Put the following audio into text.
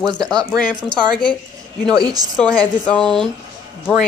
Was the Up brand from Target. You know, each store has its own brand.